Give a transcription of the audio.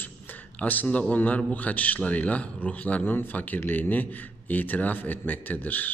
Aslında onlar bu kaçışlarıyla ruhlarının fakirliğini itiraf etmektedir.